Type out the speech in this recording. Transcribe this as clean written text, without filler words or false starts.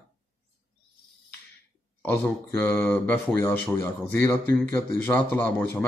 Azok befolyásolják az életünket, és általában, hogyha